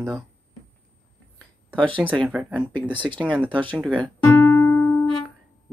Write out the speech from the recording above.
The third string second fret, and pick the sixth string and the third string together.